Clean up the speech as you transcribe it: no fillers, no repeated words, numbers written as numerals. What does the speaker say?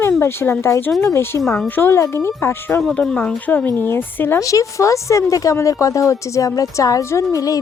Member ছিলাম, তাই জন্য বেশি মাংসও লাগেনি, 500-র মতন মাংস আমি নিয়ে এসেছিলাম। সেই ফার্স্ট সেম থেকে আমাদের কথা হচ্ছে যে আমরা চারজন মিলে এই